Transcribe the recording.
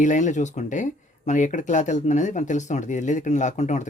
ఈ లైన్లో చూసుకుంటే మనం ఎక్కడ క్లాత్ వెళ్తుంది అనేది మనకు తెలుస్తూ ఉంటుంది. ఇది వెళ్ళేది ఇక్కడ లాక్కుంటూ ఉంటుంది.